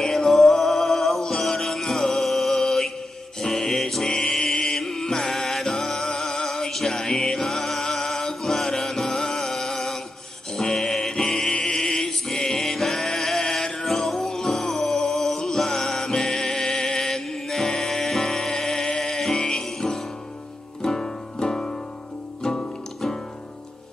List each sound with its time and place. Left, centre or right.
0.0 s music: centre